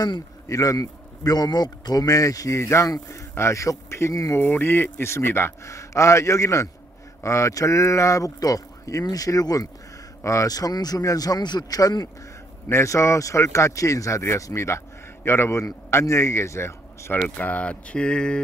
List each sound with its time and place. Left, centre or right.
0.5 s a man's voice: left
4.4 s a man's voice: left
12.6 s a man's voice: left
17.2 s speech: centre